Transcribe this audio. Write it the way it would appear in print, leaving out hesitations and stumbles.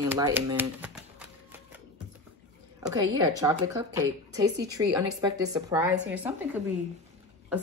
Enlightenment. Okay, yeah, chocolate cupcake. Tasty treat, unexpected surprise here. Something could be a